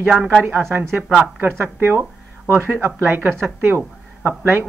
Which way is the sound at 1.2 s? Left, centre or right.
Right.